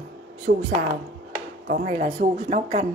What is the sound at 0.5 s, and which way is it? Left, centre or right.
A woman's voice, right.